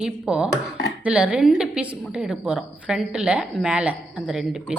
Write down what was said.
இப்போது இதில் 2 பீஸ் மட்டும் எடுக்க போகிறோம். ஃப்ரண்ட்டில் மேலே அந்த 2 பீஸ்.